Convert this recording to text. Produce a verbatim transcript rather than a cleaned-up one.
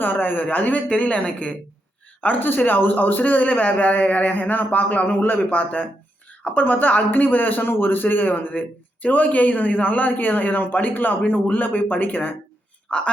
இருக்காரு, அதுவே தெரியல எனக்கு. அடுத்து சரி அவர் அவர் சிறுகதையில் வேறு வேறு வேறு என்னென்ன பார்க்கலாம் அப்படின்னு உள்ளே போய் பார்த்தேன். அப்புறம் பார்த்தா அக்னி பிரவேசம்னு ஒரு சிறுகதை வந்தது. சரி ஓகே, இது இது நல்லா இருக்கே, இதை நம்ம படிக்கலாம் அப்படின்னு உள்ளே போய் படிக்கிறேன்.